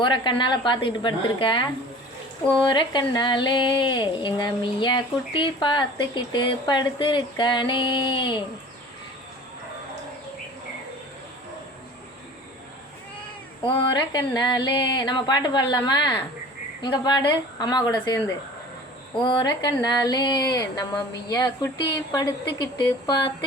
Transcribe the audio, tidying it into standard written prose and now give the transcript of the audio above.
ஓர கண்ணால் பார்த்துக்கிட்டு படுத்திருக்க. ஓர கண்ணாலே எங்கள் மியா குட்டி பார்த்துக்கிட்டு படுத்திருக்கானே. ஓர கண்ணாலே நம்ம பாட்டு பாடலாமா? இங்கே பாடு அம்மா கூட சேர்ந்து. ஓர கண்ணாலே நம்ம மியா குட்டி படுத்துக்கிட்டு பார்த்து.